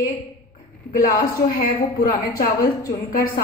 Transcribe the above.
एक गिलास जो है वो पुराने चावल चुनकर।